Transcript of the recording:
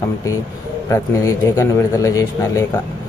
Committee ప్రతినిధి జగన్ విడుదల చేసిన లేఖ.